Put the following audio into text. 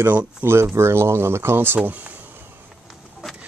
Don't live very long on the console.